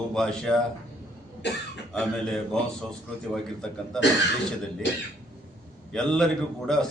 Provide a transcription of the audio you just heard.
ಭಾಷಾ ಆಮೇಲೆ ಬಹು ಸಂಸ್ಕೃತಿವಾಗಿರ್ತಕ್ಕಂಥ ನಮ್ಮ ದೇಶದಲ್ಲಿ ಎಲ್ಲರಿಗೂ ಕೂಡ.